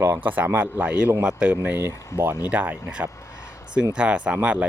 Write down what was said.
ลองก็สามารถไหลลงมาเติมในบ่อนี้ได้นะครับ ซึ่งถ้าสามารถไหล